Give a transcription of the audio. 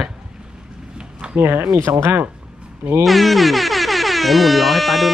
นี่ฮะมีสองข้าง นี่ ไหนหมุนล้อให้ป้าดู